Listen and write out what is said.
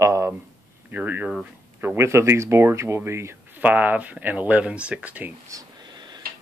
Your width of these boards will be 5 and 11/16.